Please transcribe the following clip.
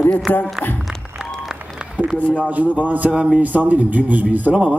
Ayrıyeten pek öyle yağcılığı falan seven bir insan değilim. Dümdüz bir insanım ama.